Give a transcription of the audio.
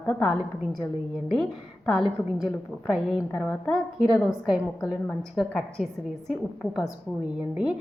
తాలింపు గింజలు వేయండి. తాలింపు గింజలు ఫ్రై అయిన తర్వాత కీర దోసకాయ ముక్కలను మంచిగా కట్ చేసి వేసి ఉప్పు పసుపు వేయండి.